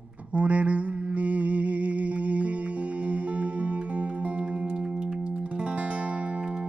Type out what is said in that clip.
보내는 일.